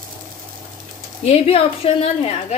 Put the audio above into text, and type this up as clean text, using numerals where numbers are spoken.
ये भी ऑप्शनल है, अगर